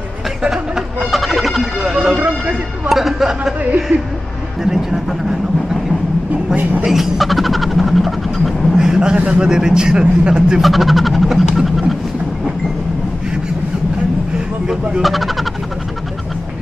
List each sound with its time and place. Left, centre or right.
0.4 s a sound: centre
1.1 s music: centre
2.9 s speech: centre
3.9 s speech: right
4.6 s a sound: centre
6.5 s speech: right
6.8 s a sound: centre
10.6 s speech: centre
15.0 s speech: centre